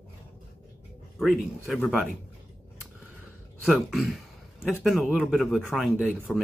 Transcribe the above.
Greetings, everybody. So, it's been a little bit of a trying day for me.